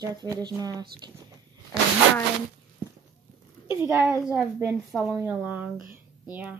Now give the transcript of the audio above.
Darth Vader's mask, and mine. If you guys have been following along, yeah.